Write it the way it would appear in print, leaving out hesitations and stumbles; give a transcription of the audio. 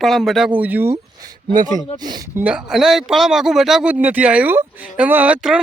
પાળામાં બટાકું ઉજ્યું નથી. અને એક પાળામાં આખું બટાકું જ નથી આવ્યું. એમાં હવે ત્રણ.